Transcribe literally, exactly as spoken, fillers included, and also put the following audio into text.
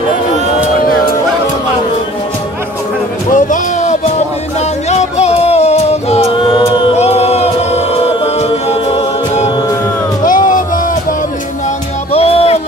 Oh Baba mina ngiyabonga. Oh Baba ngiyabonga. Oh Baba mina ngiyabonga.